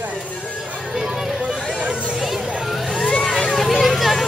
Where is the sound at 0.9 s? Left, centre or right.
Centre.